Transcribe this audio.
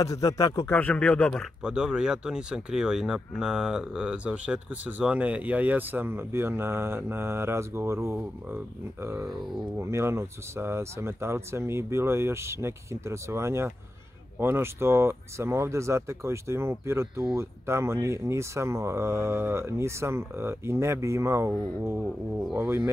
Da tako kažem, bio dobar. Pa dobro, ja to nisam krio i na završetku sezone ja jesam bio na razgovoru u Milanovcu sa Metalcem i bilo je još nekih interesovanja. Ono što sam ovde zatekao i što imam u Pirotu, tamo nisam i ne bi imao u ovoj meri.